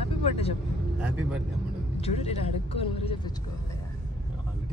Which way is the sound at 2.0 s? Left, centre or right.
Centre.